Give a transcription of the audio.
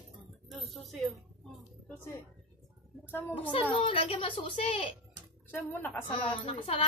Doon, susi oh. Oh, susi. Buksan mo muna. Buksan mo, lagyan mo susi. Buksan mo, nakasarado eh. Oh, nakasarado.